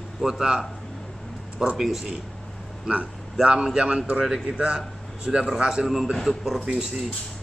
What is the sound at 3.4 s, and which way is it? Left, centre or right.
A man's voice, right.